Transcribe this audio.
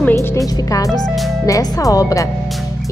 Identificados nessa obra.